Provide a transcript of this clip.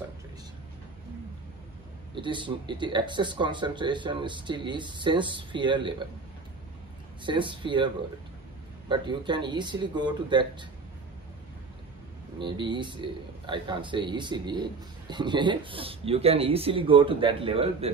Concentration. It is access concentration still is sense sphere level, sense sphere world. But you can easily go to that. Maybe easy, I can't say easily. You can easily go to that level. The